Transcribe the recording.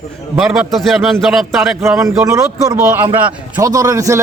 ভারপ্রাপ্ত চেয়ারম্যান জনাব তারেক রহমানকে অনুরোধ করব, আমরা সদরের ছেলে।